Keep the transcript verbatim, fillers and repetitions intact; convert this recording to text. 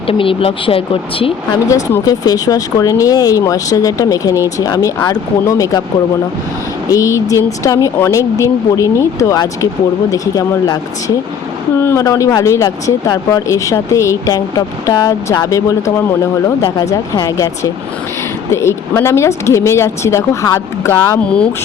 একটা mini blog share করছি। আমি জাস্ট মুখে ফেস ওয়াশ করে নিয়ে এই ময়শ্চারাইজারটা মেখে নিয়েছি। আমি আর কোনো মেকআপ করব না। এই জিন্সটা আমি অনেক দিন পরিনি, তো আজকে পরবো, দেখি কেমন লাগছে। মোটামুটি ভালোই লাগছে। তারপর এর সাথে এই ট্যাঙ্ক টপটা যাবে বলে তোমার মনে হলো, দেখা যাক। হ্যাঁ, গেছে। তো এই মানে আমি জাস্ট ঘেমে যাচ্ছি, দেখো হাত, গা, মুখ।